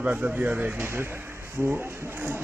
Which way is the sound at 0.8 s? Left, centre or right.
Right.